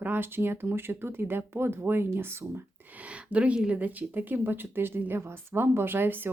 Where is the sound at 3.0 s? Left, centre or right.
Centre.